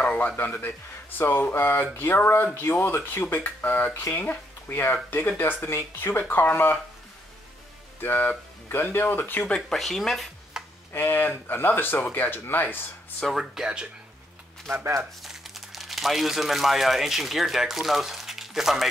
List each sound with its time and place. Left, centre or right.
0.0 s music: left
0.4 s speech: left
8.0 s speech: left
9.8 s speech: centre
10.6 s tick-tock: centre
11.0 s speech: left
13.3 s speech: centre
14.7 s speech: right
15.2 s speech: centre